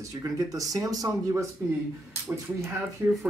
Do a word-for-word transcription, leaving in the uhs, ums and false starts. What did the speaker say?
You're gonna get the Samsung U S B, which we have here for